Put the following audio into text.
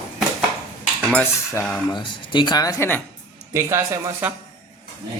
મરચા મસ્ત તીખા નથી ને? તીખા છે મરચા?